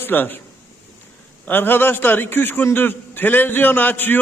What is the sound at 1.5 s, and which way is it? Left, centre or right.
A man's voice, left.